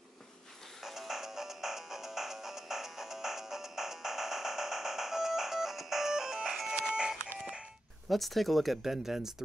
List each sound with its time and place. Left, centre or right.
0.8 s music: centre
6.7 s a sound: centre
7.3 s music: centre
8.1 s speech: centre